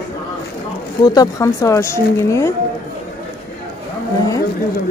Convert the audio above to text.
فوطة ب25 جنيه اهي.